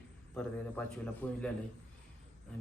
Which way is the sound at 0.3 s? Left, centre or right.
Centre.